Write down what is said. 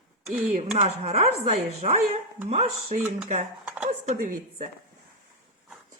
І в наш гараж заїжджає машинка. Ось подивіться.